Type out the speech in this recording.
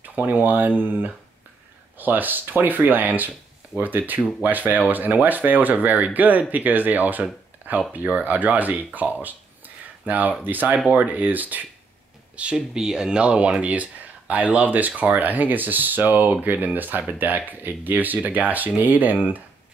21 plus 20 free lands with the two Westvales. And the Westvales are very good because they also help your Eldrazi calls. Now, the sideboard should be another one of these. I love this card. I think it's just so good in this type of deck. It gives you the gas you need, and